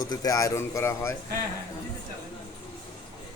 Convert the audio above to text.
পদ্ধতিতে আয়রন করা হয়। হ্যাঁ, ডিজিটাল।